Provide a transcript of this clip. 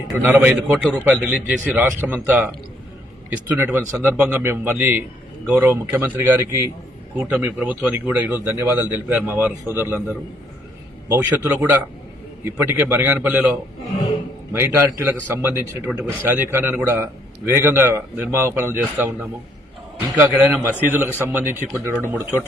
45 కోట్ల రూపాయలు రిలీజ్ చేసి రాష్ట్రమంతా ఇస్తున్నటువంటి సందర్భంగా మేము మళ్ళీ గౌరవ ముఖ్యమంత్రి గారికి, కూటమి ప్రభుత్వానికి కూడా ఈరోజు ధన్యవాదాలు తెలిపారు మా వారు సోదరులందరూ. భవిష్యత్తులో కూడా ఇప్పటికే బనగానపల్లెలో మైనారిటీలకు సంబంధించినటువంటి ఒక షాదీఖానాన్ని కూడా వేగంగా నిర్మాణ పనులు చేస్తా ఉన్నాము. ఇంకా ఎక్కడైనా మసీదులకు సంబంధించి కొన్ని 2-3 చోట్ల.